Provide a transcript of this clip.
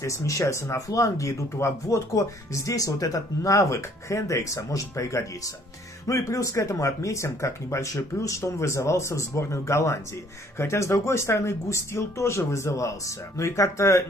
Смещаются на фланги, идут в обводку. Здесь вот этот навык Хендрикса может пригодиться. Ну и плюс к этому отметим, как небольшой плюс, что он вызывался в сборную Голландии. Хотя, с другой стороны, Густил тоже вызывался. Ну и как-то